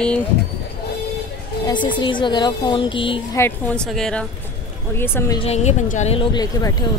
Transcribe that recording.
Accessories वगैरह, phone की, headphones वगैरह और ये सब मिल जाएंगे। बंजारे लोग लेके बैठे होते।